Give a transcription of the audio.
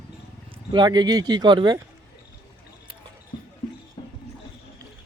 ওরা আগে গিয়ে কী করবে।